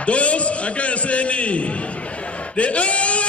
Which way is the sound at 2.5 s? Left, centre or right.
Left.